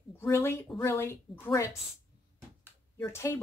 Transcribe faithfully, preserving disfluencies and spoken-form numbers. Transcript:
Really, really grips your table.